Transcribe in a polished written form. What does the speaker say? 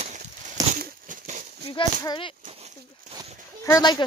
You guys heard it? Heard like a